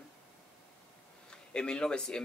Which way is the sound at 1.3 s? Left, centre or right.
Centre.